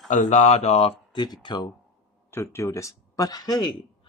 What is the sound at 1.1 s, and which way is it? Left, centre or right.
Speech, left.